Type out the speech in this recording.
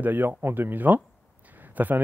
D'ailleurs en 2020. Ça fait un